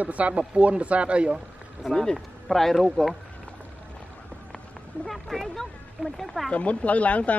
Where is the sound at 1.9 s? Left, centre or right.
Centre.